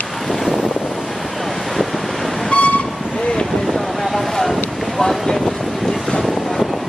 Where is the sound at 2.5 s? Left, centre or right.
Left.